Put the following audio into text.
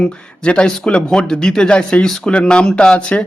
যেটা স্কুলে ভোট দিতে যায় সেই স্কুলের নামটা আছে।